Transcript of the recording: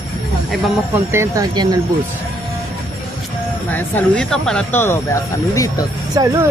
Ahí vamos contentos aquí en el bus. Saluditos para todos, vea, saluditos. Saludos.